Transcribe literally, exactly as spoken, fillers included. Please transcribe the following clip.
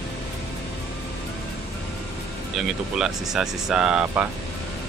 Yang itu pula sisa-sisa apa?